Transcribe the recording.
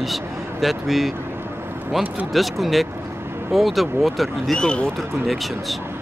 Is that we want to disconnect all the water, illegal water connections.